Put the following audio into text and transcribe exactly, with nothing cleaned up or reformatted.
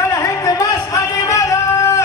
La gente más animada.